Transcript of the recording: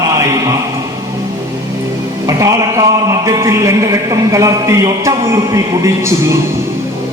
മാറ്റി. പട്ടാളക്കാർ മദ്യത്തിൽ എന്റെ രക്തം കലർത്തി ഒറ്റ വീർപ്പിൽ കുടിച്ചു തീർത്തു.